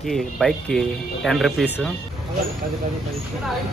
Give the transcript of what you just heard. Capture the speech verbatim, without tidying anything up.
బైక్కి ten rupees.